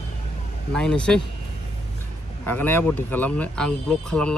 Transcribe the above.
नायनोसै हागोन हाया बथे खालामनो। आं ब्लग खालामला।